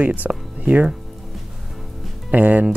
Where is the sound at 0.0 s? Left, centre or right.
Right.